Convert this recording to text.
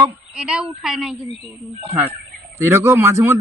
এটা উঠায় নাই কিন্তু। থাক, তো এরকম মাঝে মধ্যে।